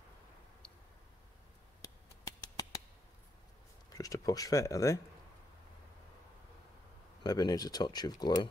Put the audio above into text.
Just a push fit, are they? Maybe it needs a touch of glue.